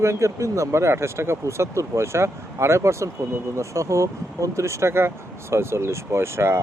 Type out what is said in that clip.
ব্যাংকের পিন নাম্বারে 28 টাকা 75 পয়সা, 2.5% প্রণোদনা সহ 29 টাকা 46 পয়সা।